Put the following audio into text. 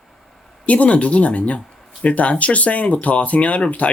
이분은 누구냐면요. 일단 출생부터 생년월일부터.